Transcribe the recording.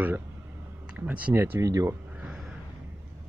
Отснять видео.